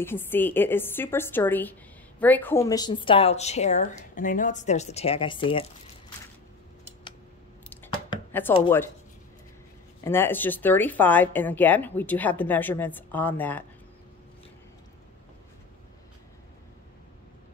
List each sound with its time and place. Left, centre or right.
0.0 s a woman's voice: centre
8.3 s speech: centre
10.0 s a woman's voice: centre